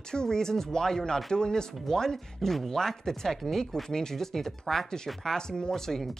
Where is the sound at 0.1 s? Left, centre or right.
Left.